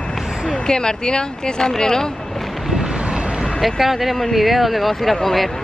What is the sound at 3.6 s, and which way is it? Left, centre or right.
Speech, centre.